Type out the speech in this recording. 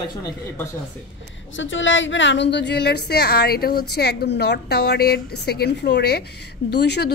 এই পাশে আছে। সো চলে আসবেন আনন্দ জুয়েলার্সে। আর এটা হচ্ছে একদম নর্থ টাওয়ারের সেকেন্ড ফ্লোরে 202।